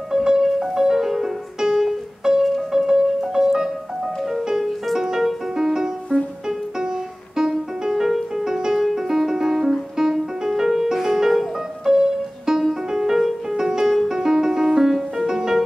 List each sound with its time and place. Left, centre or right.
0.1 s music: right
4.9 s music: centre
7.3 s music: right
14.9 s music: centre
15.2 s music: centre